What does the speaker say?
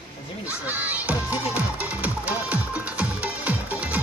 地味にですね。あれ、消えていかない。